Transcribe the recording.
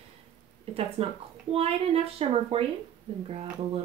If that's not quite enough shimmer for you, then grab a little.